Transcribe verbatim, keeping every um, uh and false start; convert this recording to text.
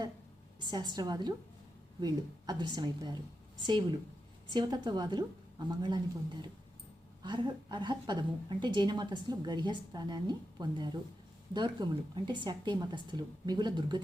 శాస్త్రవాదులు వీళ్ళు అదృశ్యమైపోయారు. శైవులు శివతత్వవాదులు అమంగళాన్ని పొందారు. అర్హ అర్హత్ పదము అంటే జైన మతస్థులు గర్హ్యస్థానాన్ని పొందారు. దౌర్గములు అంటే శాక్తేయ మతస్థులు మిగుల దుర్గతి.